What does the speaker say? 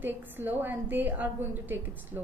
Take slow and they are going to take it slow.